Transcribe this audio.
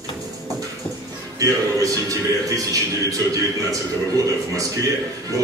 1 сентября 1919 года в Москве.